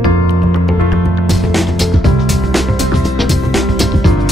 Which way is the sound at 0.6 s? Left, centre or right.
Centre.